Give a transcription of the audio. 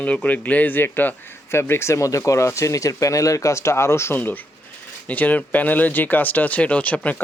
সুন্দর করে গ্লেজি একটা ফ্যাব্রিক্সের মধ্যে করা আছে। নিচের প্যানেলের কাজটা আরও সুন্দর। নিচের প্যানেলের যে কাজটা আছে এটা হচ্ছে আপনার।